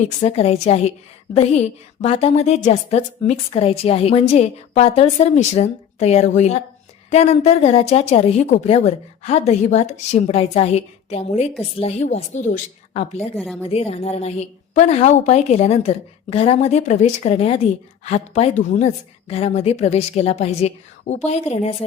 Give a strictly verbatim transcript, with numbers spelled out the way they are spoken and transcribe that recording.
Mix करायचे आहे. दही भातामध्ये जास्तच मिक्स करायची आहे, म्हणजे पातळसर मिश्रण तयार होईल. त्यानंतर घराच्या चारही कोपऱ्यावर हा दही भात शिंपडायचा आहे. त्यामुळे कसलाही वास्तुदोष आपल्या घरामध्ये राहणार नाही. पण हा उपाय केल्यानंतर घरामध्ये प्रवेश करण्याआधी हातपाय धुवूनच घरामध्ये प्रवेश केला पाहिजे. उपाय करण्यासाठी.